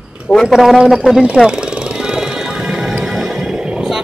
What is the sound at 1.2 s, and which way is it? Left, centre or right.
Speech, right.